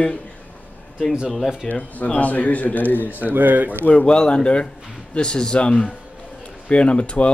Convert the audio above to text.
Things that are left here. So if I say, who's your daddy? Then you say We're well under. This is beer number 12.